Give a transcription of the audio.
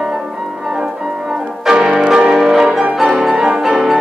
(no speech)